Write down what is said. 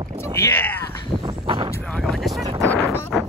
Yeah!